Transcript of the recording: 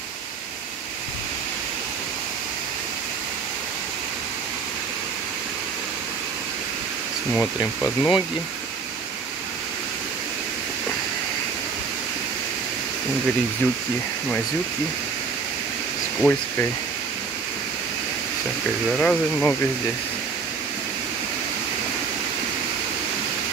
Смотрим под ноги. Грязюки, мазюки, скользкой. Всякой заразы много здесь.